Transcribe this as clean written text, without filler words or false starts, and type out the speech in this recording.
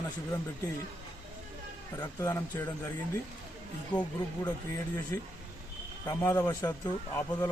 శిబిరం పెట్టి రక్తదానం చేయడం జరిగింది. ఇంకో గ్రూప్ కూడా క్రియేట్ చేసి ప్రమాదవశాత్తు ఆపదలో.